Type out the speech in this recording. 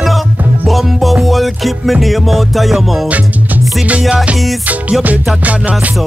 No, bumbo wall, keep me name out of your mouth. See me a east, you better turn us.